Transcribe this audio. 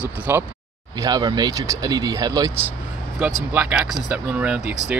Up the top, we have our matrix LED headlights. We've got some black accents that run around the exterior.